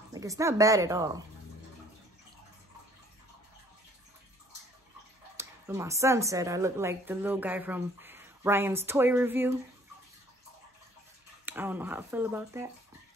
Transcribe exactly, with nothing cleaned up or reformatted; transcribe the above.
Like, it's not bad at all. But my son said I look like the little guy from Ryan's Toy Review. I don't know how I feel about that.